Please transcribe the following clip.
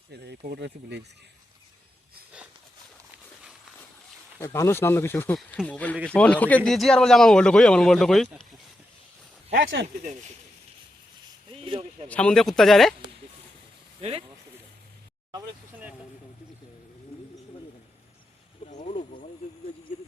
এই পকেটে রাখতে ভুলে গেছি। মানুষ না অন্য কিছু। মোবাইল রেখেছি। ফোন ওকে দিয়েছি আর বলছে আমার মোবাইলটা কই, আমার মোবাইলটা কই। অ্যাকশন। সামন দিয়ে কুত্তা যায় রে। রেডি।